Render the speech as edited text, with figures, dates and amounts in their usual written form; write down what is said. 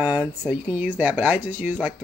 So you can use that, but I just use like